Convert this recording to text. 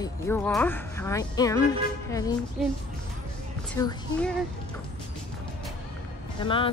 You all, I am heading in to here. The